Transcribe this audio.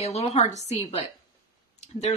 A little hard to see, but there's